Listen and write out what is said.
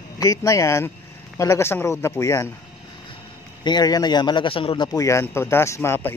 Gate na yan, Malagasang Road na po yan. Yung area na yan, Malagasang Road na po yan, pa Dasma, pa.